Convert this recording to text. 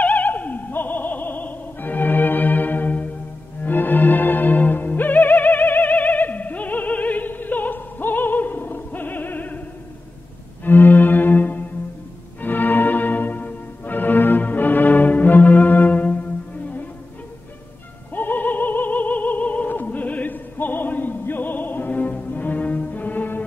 Mondo e della sorte. Come scoglio.